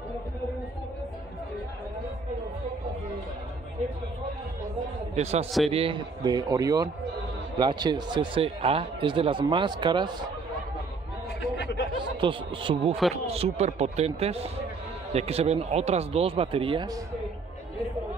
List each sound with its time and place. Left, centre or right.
5.1 s a man's voice: right
11.6 s a sound: left
12.2 s a man's voice: right